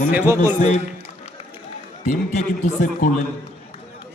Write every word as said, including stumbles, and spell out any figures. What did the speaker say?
সেভও করলো। টিমকে কিন্তু সেভ করলেন।